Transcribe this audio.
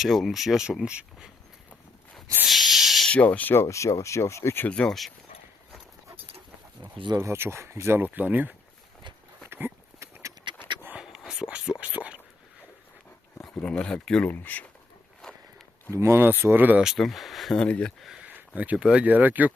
Şey olmuş, yaş olmuş. Yavaş yavaş yavaş yavaş. Öküz yavaş. Kuzular daha çok güzel otlanıyor. Su var, su var, su var. Bak buralar hep göl olmuş. Dumana suları da açtım. Yani köpeğe gerek yok.